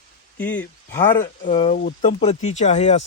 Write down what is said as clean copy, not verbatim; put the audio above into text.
ती फार उत्तम प्रतीची आहे. असं.